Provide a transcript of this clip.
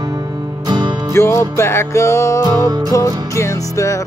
Your back up against that